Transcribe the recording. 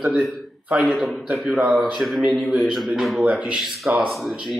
Wtedy fajnie to te pióra się wymieniły, żeby nie było jakichś skaz czy